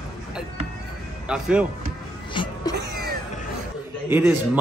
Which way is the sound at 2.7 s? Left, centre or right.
Right.